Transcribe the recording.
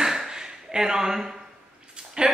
And I hope